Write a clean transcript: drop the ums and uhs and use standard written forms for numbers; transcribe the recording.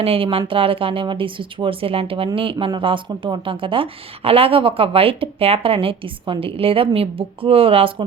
అనేది మంత్రాలు కానివ్వండి, స్విచ్ బోర్డ్స్ ఇలాంటివన్నీ మనం రాసుకుంటూ ఉంటాం కదా. అలాగా ఒక వైట్ పేపర్ అనేది తీసుకోండి, లేదా మీ బుక్లో రాసుకుంటూ.